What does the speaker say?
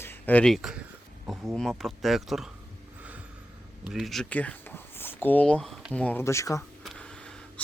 Рік. Гума, протектор. Бріджики вколо, мордочка.